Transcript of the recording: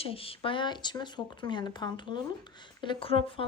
Bayağı içime soktum yani pantolonu. Böyle crop falan.